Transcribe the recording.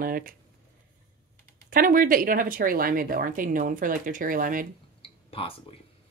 Kind of weird that you don't have a cherry limeade, though. Aren't they known for, like, their cherry limeade? Possibly.